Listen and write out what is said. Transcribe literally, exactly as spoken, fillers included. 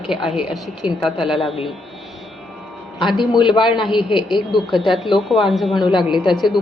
आहे अशी चिंता त्याला लागली. आधी मूलबाळ नाही हे एक दुःख, त्यात लोक वांझ म्हणू लागले. त्याचे.